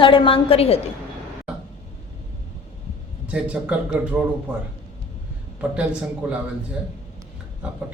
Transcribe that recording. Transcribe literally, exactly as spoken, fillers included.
માંગ કરી હતી. જે ચક્કરગઢ રોડ ઉપર પટેલ સંકુલ આવેલ છે, આ પટેલ.